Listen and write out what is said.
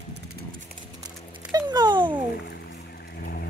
Bingo!